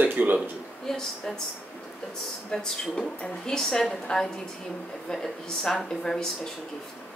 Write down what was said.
Secular Jew. Yes, that's true. And he said that I did him, his son, a very special gift.